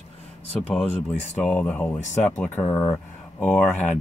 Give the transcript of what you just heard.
supposedly stole the Holy Sepulchre or had